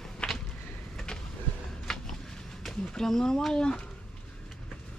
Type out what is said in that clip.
Ну, прям нормально.